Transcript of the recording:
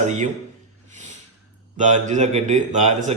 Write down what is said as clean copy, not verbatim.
സാധിക്കും. 5 second, 4 second.